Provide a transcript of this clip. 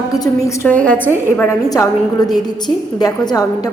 কিছু মিক্সড হয়ে গেছে। এবার আমি চাউমিনগুলো দিয়ে দিচ্ছি। দেখো চাউমিনটা।